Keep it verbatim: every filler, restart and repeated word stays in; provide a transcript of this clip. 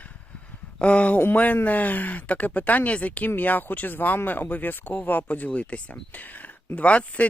Е, У мене таке питання, з яким я хочу з вами обов'язково поділитися. двадцять.